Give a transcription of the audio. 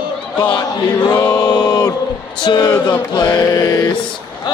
Botany Road to the place.